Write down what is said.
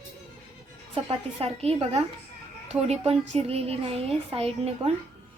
चपातीसारखी बघा, थोडी पण चिरलेली नाही आहे साईडने पण.